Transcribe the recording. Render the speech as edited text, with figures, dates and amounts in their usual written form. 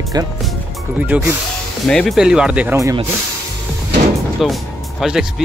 देखकर, क्योंकि जो कि मैं भी पहली बार देख रहा हूँ ये मशीन। तो फर्स्ट एक्सपीरियंस।